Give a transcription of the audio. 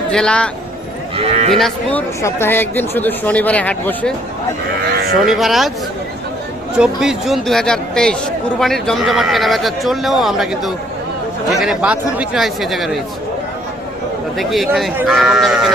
জেলা দিনাজপুর। সপ্তাহে একদিন শুধু শনিবারে হাট বসে। শনিবার আজ 24 জুন 2023। কুরবানির জমজমাট কেনাবেচা চললেও আমরা কিন্তু যেখানে বাছুর বিক্রি হয় সে জায়গায় রয়েছে। তো দেখি এখানে কেমন দামে কেনা।